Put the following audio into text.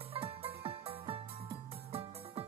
(no speech)